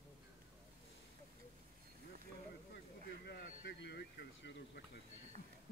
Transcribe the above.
Jebo me tak budem ja teglio ikad više od ovog bakleta.